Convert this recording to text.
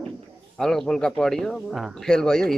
हल्का फुल्का पढियो, फेल भयो।